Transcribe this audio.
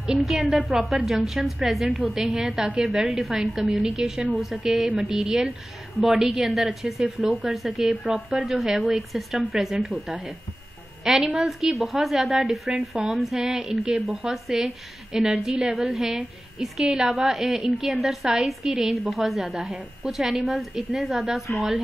इनके अंदर proper junctions present होते हैं ताकि well defined communication हो सके, मटेरियल बॉडी के अंदर अच्छे से फ्लो कर सके, प्रॉपर जो है वो एक सिस्टम प्रेजेंट होता है। एनिमल्स की बहुत ज़्यादा डिफरेंट फॉर्म्स हैं, इनके बहुत से एनर्जी लेवल हैं। इसके अलावा इनके अंदर साइज़ की रेंज बहुत ज़्यादा है। कुछ एनिमल्स इतने ज़्यादा स्मॉल।